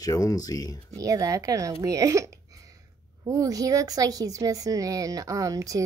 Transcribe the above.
Jonesy. Yeah, that's kind of weird. Ooh, he looks like he's missing in to